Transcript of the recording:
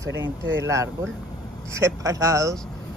Frente del árbol, separados.